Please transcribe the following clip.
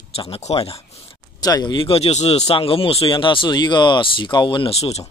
长得快的。再有一个就是三格木，虽然它是一个喜高温的树种。